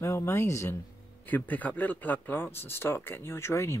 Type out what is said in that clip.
Smell amazing. You can pick up little plug plants and start getting your geranium.